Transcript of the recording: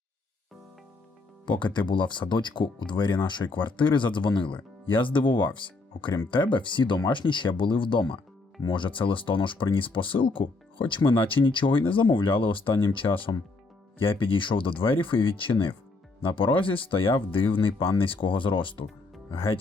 Поки ти була в садочку, у двері нашої квартири задзвонили. Я здивувався. Окрім тебе, всі домашні ще були вдома. Може, це листонош приніс посилку? Хоч ми наче нічого й не замовляли останнім часом. Я підійшов до дверів і відчинив. На порозі стояв дивний пан низького зросту, геть.